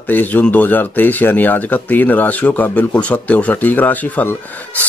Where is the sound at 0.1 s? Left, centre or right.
Left.